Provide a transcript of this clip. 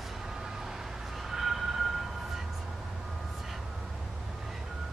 (no speech)